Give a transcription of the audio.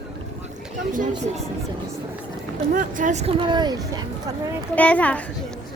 Tam Çeksin sen istersen. Ama ters kamera değil yani. Kamerayı Evet.